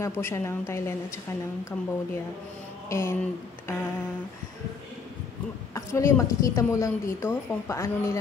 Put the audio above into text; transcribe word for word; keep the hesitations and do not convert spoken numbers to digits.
Nga po siya ng Thailand at saka ng Cambodia. And uh, actually, makikita mo lang dito kung paano nila.